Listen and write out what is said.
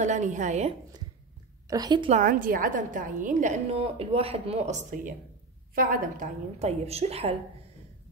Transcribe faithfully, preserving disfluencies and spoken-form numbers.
لا نهاية، رح يطلع عندي عدم تعيين لأنه الواحد مو أصلية، فعدم تعيين. طيب شو الحل؟